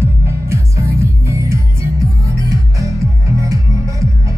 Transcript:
Позвони мне ради бога.